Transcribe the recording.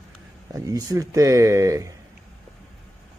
있을 때.